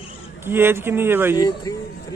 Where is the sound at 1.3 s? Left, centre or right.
Centre.